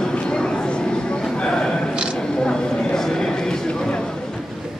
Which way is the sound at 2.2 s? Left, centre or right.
Left.